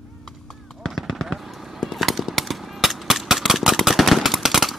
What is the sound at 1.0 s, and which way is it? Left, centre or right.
Machine gun, centre.